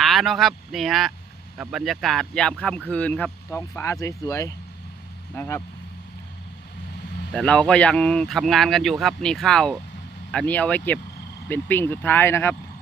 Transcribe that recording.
เนาะครับนี่ฮะกับบรรยากาศยามค่ำคืนครับ ท้องฟ้าสวยๆ นะครับ แต่เราก็ยังทำงานกันอยู่ครับนี่ข้าว อันนี้เอาไว้เก็บเป็นปิ้งสุดท้ายนะครับ